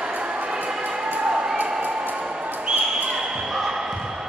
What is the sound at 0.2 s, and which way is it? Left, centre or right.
Music, right.